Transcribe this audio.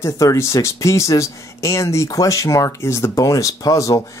To 36 pieces, and the question mark is the bonus puzzle.